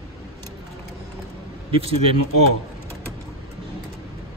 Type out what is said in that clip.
Lift them all.